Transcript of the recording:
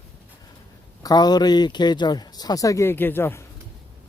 가을의 계절, 사색의 계절.